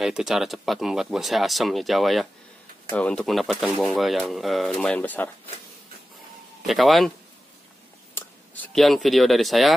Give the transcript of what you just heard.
Itu cara cepat membuat bonsai asem ya Jawa ya, untuk mendapatkan bonggol yang lumayan besar. Oke kawan, sekian video dari saya.